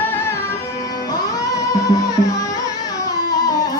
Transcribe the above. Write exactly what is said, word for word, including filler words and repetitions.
(no speech)